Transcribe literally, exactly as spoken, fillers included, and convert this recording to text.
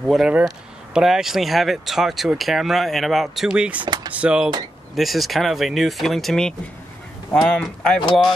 Whatever. But I actually haven't talked to a camera in about two weeks, so this is kind of a new feeling to me. Um, I vlog.